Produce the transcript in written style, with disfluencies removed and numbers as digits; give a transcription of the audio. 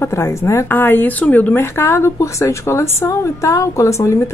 Atrás, né? Aí sumiu do mercado por ser de coleção e tal, coleção limitada.